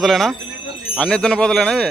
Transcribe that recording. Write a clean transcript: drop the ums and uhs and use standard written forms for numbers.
పోతలేనా? అన్ని దున్నపోతలేనా ఇవి?